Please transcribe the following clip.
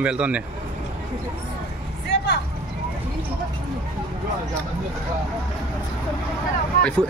Vel dawn ni.